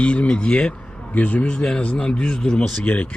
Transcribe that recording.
Değil mi diye gözümüzle en azından düz durması gerekiyor.